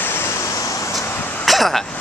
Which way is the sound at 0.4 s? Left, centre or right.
Left.